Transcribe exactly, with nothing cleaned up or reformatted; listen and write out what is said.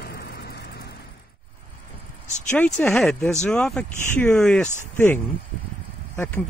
Straight ahead there's a rather curious thing that can